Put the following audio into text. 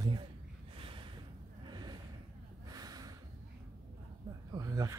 Já.